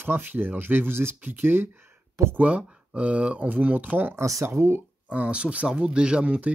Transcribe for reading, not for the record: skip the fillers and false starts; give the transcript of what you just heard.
Frein filet. Alors je vais vous expliquer pourquoi en vous montrant un sauve-servo déjà monté.